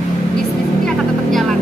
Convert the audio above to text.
Bisnis ini akan tetap jalan.